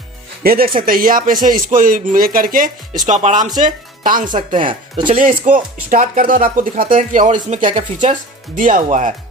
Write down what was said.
ये देख सकते हैं, ये आप ऐसे इसको ये करके इसको आप आराम से टांग सकते हैं। तो चलिए इसको स्टार्ट करते हैं और आपको दिखाते हैं कि और इसमें क्या क्या फीचर्स दिया हुआ है।